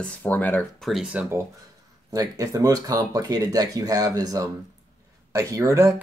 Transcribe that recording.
This format are pretty simple. Like, if the most complicated deck you have is a hero deck,